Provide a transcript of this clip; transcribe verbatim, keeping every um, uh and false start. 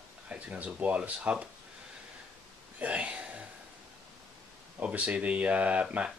acting as a wireless hub. Okay. Obviously the uh, Mac.